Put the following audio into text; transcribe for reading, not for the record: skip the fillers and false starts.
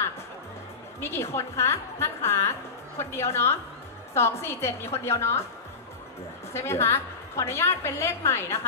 มีกี่คนคะท่านขาคนเดียวเนาะ247มีคนเดียวเนาะ ใช่ไหมคะ ขออนุญาตเป็นเลขใหม่นะคะ